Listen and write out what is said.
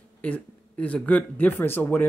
Is a good difference of what